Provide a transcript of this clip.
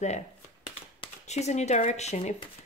There. Choose a new direction. If